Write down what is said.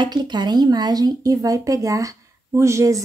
Vai clicar em imagem e vai pegar o GZ.